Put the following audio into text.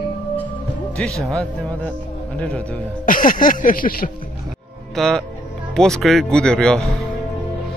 འགྲིག་ཤག་ང་དེ་མ་ད་ཨ་འདྲ་འགྲོ་འདུག་ཡ། ད་པོསི་ཀྲེ་ཌིཊ་སྒུག་བསྡད་རེད་ཡ།